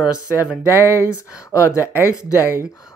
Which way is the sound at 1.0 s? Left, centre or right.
Left.